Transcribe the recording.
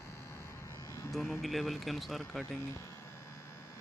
दोनों की लेवल के अनुसार काटेंगे।